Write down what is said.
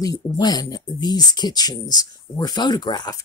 When these kitchens were photographed.